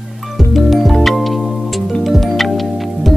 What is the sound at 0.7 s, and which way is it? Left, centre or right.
Music, centre.